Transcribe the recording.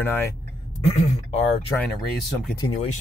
And I are trying to raise some continuation.